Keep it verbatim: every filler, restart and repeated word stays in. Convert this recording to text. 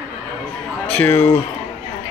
Two.